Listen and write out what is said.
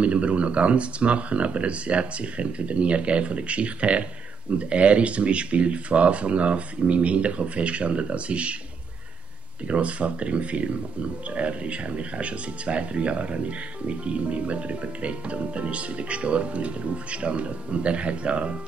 Mit dem Bruno Ganz zu machen, aber es hat sich entweder nie ergeben von der Geschichte her. Und er ist zum Beispiel von Anfang an in meinem Hinterkopf festgestanden, das ist der Großvater im Film. Und er ist eigentlich auch schon seit 2, 3 Jahren, habe ich mit ihm immer darüber geredet und dann ist es wieder gestorben, wieder auferstanden. Und er hat da